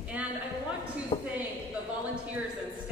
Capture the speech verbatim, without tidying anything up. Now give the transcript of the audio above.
And I want to thank the volunteers and staff.